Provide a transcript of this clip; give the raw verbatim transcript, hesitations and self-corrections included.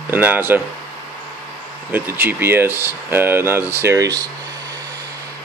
The Naza with the G P S, uh, Naza series.